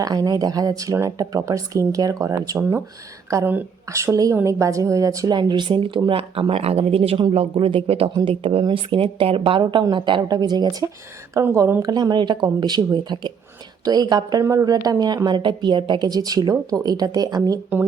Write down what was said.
আয়নায় দেখা যাচ্ছিল না একটা proper skin care করার জন্য, কারণ আসলেই অনেক বাজে হয়ে যাচ্ছিলো। অ্যান্ড রিসেন্টলি তোমরা আমার আগামী দিনে যখন ব্লগগুলো দেখবে তখন দেখতে পাবে আমার স্কিনে 12টাও না 13টা বেজে গেছে, কারণ গরমকালে আমার এটা কম বেশি হয়ে থাকে। তো এই গাবডার্মা রোলারটা আমার একটা পিয়ার প্যাকেজে ছিল, তো এটাতে আমি